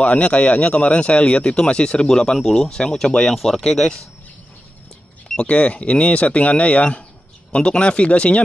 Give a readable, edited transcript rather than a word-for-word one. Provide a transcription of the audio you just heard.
Bawaannya kayaknya kemarin saya lihat itu masih 1080. Saya mau coba yang 4K guys. Oke, ini settingannya ya. Untuk navigasinya